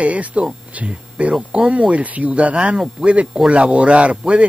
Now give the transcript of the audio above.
Esto. Sí. Pero ¿cómo el ciudadano puede colaborar? Puede.